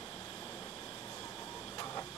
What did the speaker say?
(no speech)